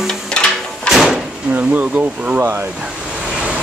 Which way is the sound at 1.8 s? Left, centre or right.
Right.